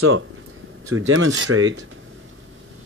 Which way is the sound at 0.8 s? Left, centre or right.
Right.